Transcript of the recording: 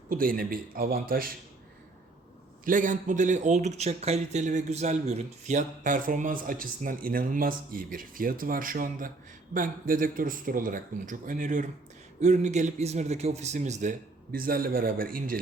Bu da yine bir avantaj. Legend modeli oldukça kaliteli ve güzel bir ürün. Fiyat performans açısından inanılmaz iyi bir fiyatı var şu anda. Ben Dedektör Store olarak bunu çok öneriyorum. Ürünü gelip İzmir'deki ofisimizde bizlerle beraber.